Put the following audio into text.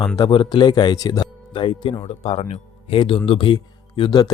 അന്തപുരത്തിലേക്ക് അയച്ച് ദൈത്യനോട് പറഞ്ഞു: ഹേ ദുന്ദുഭി, യുദ്ധത്തിൽ